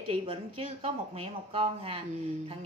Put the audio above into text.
Trị bệnh chứ có một mẹ một con à. Thằng.